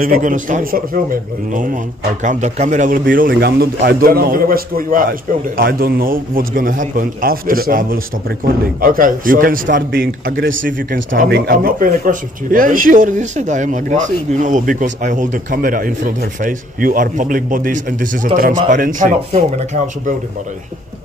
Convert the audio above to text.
We gonna start? Stop the filming, please. No, man. I can't. The camera will be rolling. I'm not. I don't know. Then I'm going to escort you out of this building. I don't know what's gonna happen after Listen. I will stop recording. Okay. You can start being aggressive. You can start being. I'm not being aggressive to you. buddy. Yeah, she already said I am aggressive. You know, because I hold the camera in front of her face. You are public bodies, and this is a Doesn't matter. You transparency. cannot film in a council building, buddy.